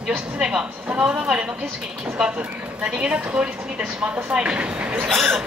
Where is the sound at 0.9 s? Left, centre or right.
Right.